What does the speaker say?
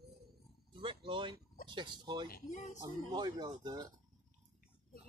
Direct line, chest height. Yes, I might be able to do it.